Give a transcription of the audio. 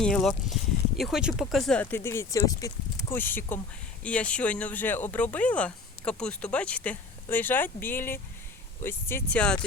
І хочу показати, дивіться, ось під кущиком я щойно вже обробила капусту, бачите, лежать білі ось ці цяточки.